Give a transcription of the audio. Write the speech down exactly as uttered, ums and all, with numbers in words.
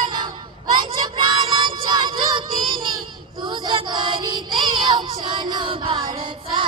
पंचप्राणांच्या ज्योतीने तुझ करीते औक्षण बाळचा.